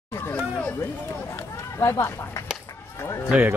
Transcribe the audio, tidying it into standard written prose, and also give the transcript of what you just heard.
Well, I bought five. There you go.